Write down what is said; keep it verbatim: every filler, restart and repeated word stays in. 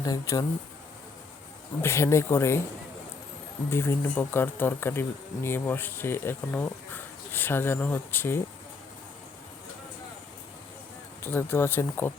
একজন ভ্যানে করে বিভিন্ন প্রকার তরকারি নিয়ে বসছে, এখনো সাজানো হচ্ছে। তো দেখতে পাচ্ছেন কত।